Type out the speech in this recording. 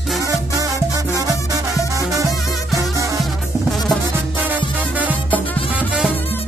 (no speech)